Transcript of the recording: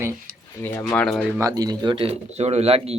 અને આ માળવાળી માદીની જોડે જોડો લાગી.